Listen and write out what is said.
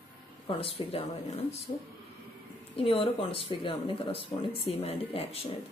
Context free grammar തന്നെയാണ്. So ഇനി ഓരോ കോണ്ടെക്സ്റ്റ് ഫ്രീ ഗ്രാമറിനും കറസ്പോണ്ടിങ് സീമാൻറ്റിക് ആക്ഷൻ എഴുതാം.